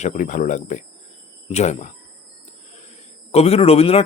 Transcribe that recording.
আশা করি ভালো লাগবে। জয় মা। কবিগুরু রবীন্দ্রনাথ।